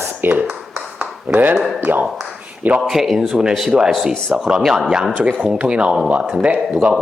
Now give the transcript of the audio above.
1은 0. 이렇게 인수분해를 시도할 수 있어. 그러면 양쪽에 공통이 나오는 것 같은데 누가